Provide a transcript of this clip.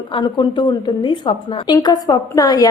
అనుకుంటూ ఉంటుంది స్వప్న. ఇంకా స్వప్న.